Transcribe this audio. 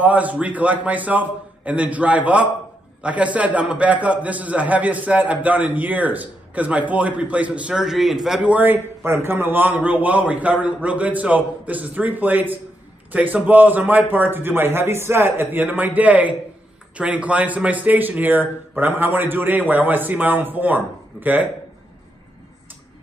Pause, recollect myself, and then drive up. Like I said, I'm gonna back up. This is the heaviest set I've done in years because my full hip replacement surgery in February, but I'm coming along real well, recovering real good. So this is 3 plates. Take some balls on my part to do my heavy set at the end of my day, training clients in my station here, but I want to do it anyway. I want to see my own form, okay?